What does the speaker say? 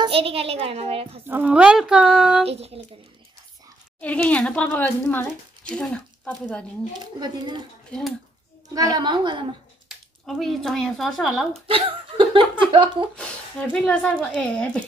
एरिकाले घरमा गएर खस्छ। Welcome. एरिकाले घरमा गएर खस्छ। एरिका यहाँ पापा गरिदिनु मलाई, छिटो न, पापा गरिदिनु। गरिदिनु न। छिटो न। गालामा हौ, गालामा। अब यो चैया सर्छ होला हौ। ह्याप्पी लोसार, ए ह्याप्पी।